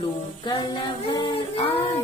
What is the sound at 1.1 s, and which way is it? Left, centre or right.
Speech, left.